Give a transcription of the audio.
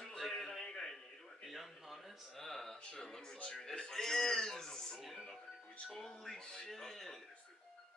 Young Hannes? Ah, sure it looks like it is. Holy shit.